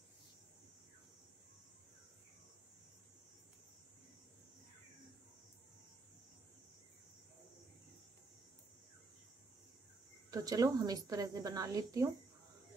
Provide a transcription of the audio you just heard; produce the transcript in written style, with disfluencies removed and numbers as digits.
तो चलो हम इस तरह से बना लेती हूँ।